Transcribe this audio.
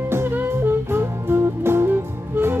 (no speech)